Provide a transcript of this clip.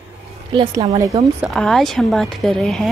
अस्सलाम वालेकुम। सो आज हम बात कर रहे हैं।